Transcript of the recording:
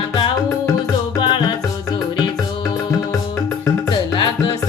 गाऊ जो बाळा जो जो रे जो. चला ग.